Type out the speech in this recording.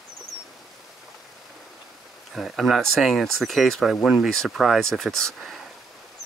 I'm not saying it's the case, but I wouldn't be surprised if it's